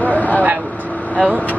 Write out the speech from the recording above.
Out. Out.